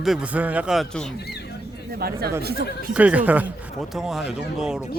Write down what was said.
근데 무슨 약간 좀 내 말이잖아. 비속 그러니까 보통은 한 요 정도로.